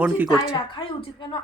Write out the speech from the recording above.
তাই কি করছে? রাখাই উচিত, কেন?